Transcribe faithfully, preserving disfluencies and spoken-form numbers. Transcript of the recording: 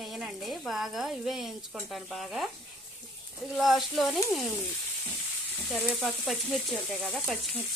వేయనండి, బాగా ఇవే వేయించుకుంటాను బాగా. లాస్ట్లోని కరివేపాకు, పచ్చిమిర్చి ఉంటాయి కదా, పచ్చిమిర్చి.